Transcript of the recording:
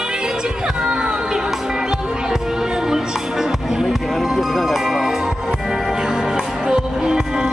我们行啊，你这是咱家己吼。